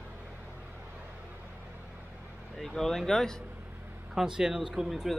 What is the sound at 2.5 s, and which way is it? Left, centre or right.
Speech, centre.